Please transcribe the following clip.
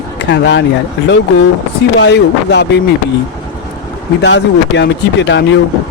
ခံစားနေရတယ်အလုပ်ကိုစီးပွားရေးကိုဦးစားပေးမိပြီးမိသားစုကိုပြန်မကြည့်ဖြစ်တာမျိုး။